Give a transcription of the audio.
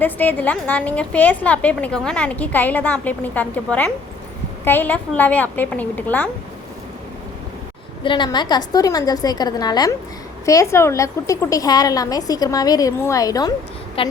இந்த ஸ்டேஜில் நான் நீங்கள் ஃபேஸில் அப்ளை பண்ணிக்கோங்க. நான் இன்றைக்கி கையில் தான் அப்ளை பண்ணி காமிக்க போகிறேன். கையில் ஃபுல்லாகவே அப்ளை பண்ணி விட்டுக்கலாம். இதில் நம்ம கஸ்தூரி மஞ்சள் சேர்க்கறதுனால ஃபேஸில் உள்ள குட்டி குட்டி ஹேர் எல்லாமே சீக்கிரமாகவே ரிமூவ் ஆகிடும்.